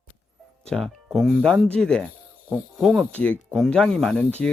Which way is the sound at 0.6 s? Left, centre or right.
Centre.